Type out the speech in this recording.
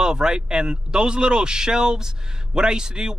Right? And those little shelves, what I used to do